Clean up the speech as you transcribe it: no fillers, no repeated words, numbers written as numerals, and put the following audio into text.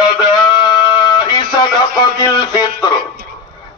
أداء صدقة الفطر.